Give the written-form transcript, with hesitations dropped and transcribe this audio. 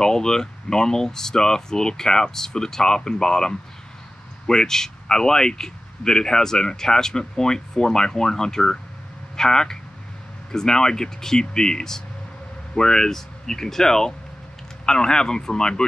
All the normal stuff, the little caps for the top and bottom, which I like that it has an attachment point for my HornHunter pack, because now I get to keep these. Whereas you can tell, I don't have them for my